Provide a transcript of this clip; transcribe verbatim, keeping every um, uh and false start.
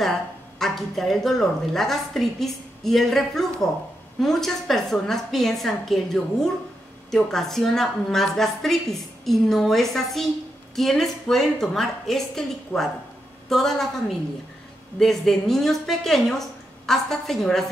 A quitar el dolor de la gastritis y el reflujo. Muchas personas piensan que el yogur te ocasiona más gastritis y no es así. ¿Quiénes pueden tomar este licuado? Toda la familia, desde niños pequeños hasta señoras.